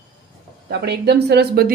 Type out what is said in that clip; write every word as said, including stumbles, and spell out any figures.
તો આપણે એકદમ સરસ બધી.